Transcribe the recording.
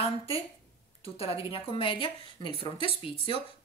Dante, tutta la Divina Commedia, nel frontespizio.